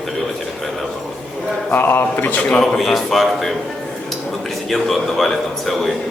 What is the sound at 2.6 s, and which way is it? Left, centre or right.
Speech, centre.